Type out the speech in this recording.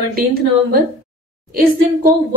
17 नवंबर। इस दिन को।